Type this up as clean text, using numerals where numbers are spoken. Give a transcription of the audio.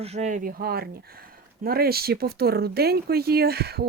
Рожеві, гарні. Нарешті повтор руденької.